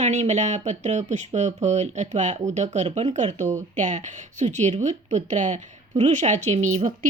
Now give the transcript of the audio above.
मला पत्र, पुष्प, फल अथवा उदक अर्पण करतो, त्या शुचिर्भूत पुरुषाचे मी भक्ती.